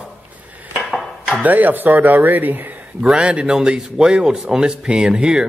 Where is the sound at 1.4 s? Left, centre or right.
Right.